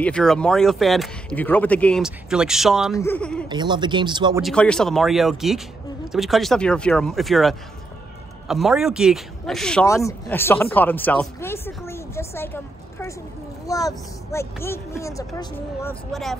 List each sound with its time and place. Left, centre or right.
0.0 s speech: centre
3.4 s speech: centre
4.4 s speech: centre